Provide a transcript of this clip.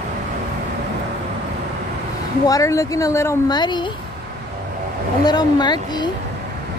Water looking a little muddy, a little murky.